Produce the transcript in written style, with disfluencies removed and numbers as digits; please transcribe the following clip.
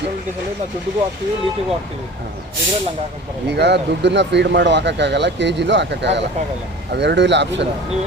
Diesel ನಾವು ದುಡ್ಡಿಗೂ ಹಾಕ್ತೀವಿ, ಲೀಟ್ರಿಗೂ ಹಾಕ್ತೀವಿ. ಇದ್ರಲ್ಲಿ ಹಂಗೆ ಹಾಕಕ್ ಬರಲ್ಲ. ಈಗ ದುಡ್ಡನ್ನ ಫೀಡ್ ಮಾಡೋ ಹಾಕೋಕ್ಕಾಗಲ್ಲ, ಕೆಜಿಲೂ ಹಾಕೋಕ್ಕಾಗಲ್ಲ. ಹಾಕಕ್ಕಾಗಲ್ಲ. ಅವೆರಡೂ ಇಲ್ಲ ಆಪ್ಷನ್. ನೀವು.